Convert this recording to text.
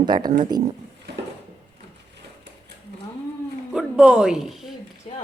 പെട്ടെന്ന് തിന്നും. Good boy.